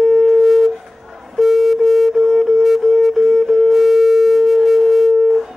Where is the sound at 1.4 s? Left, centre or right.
Centre.